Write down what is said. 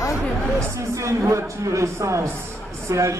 Si c'est une voiture essence, c'est à